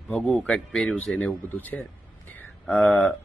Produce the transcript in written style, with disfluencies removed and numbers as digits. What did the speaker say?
ભગવું કંઈક પહેર્યું છે ને એવું બધું છે.